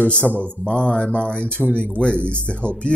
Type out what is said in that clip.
Some of my mind-tuning ways to help you.